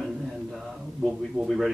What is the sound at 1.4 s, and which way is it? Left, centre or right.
Speech, centre.